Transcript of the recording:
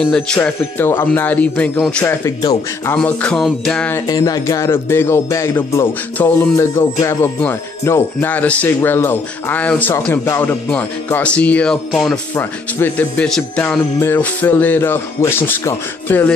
In the traffic though, I'm not even gon' traffic dope. I'ma come down and I got a big old bag to blow. Told him to go grab a blunt. No, not a cigarello. I am talking about a blunt. Garcia up on the front. Split the bitch up down the middle. Fill it up with some skunk. Fill it.